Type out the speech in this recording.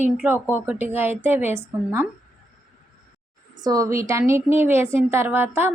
దీంట్లో ఒక్కొక్కటిగా అయితే వేసుకుందాం. సో వీటన్నిటిని వేసిన తర్వాత.